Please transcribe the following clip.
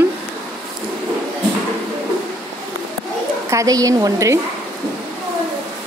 கதை எண் 1.